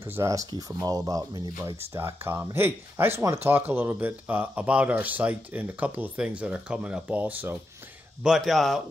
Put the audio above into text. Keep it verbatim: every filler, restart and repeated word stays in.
Pauzauskie from all about mini bikes dot com. And hey, I just want to talk a little bit uh, about our site and a couple of things that are coming up also. But uh,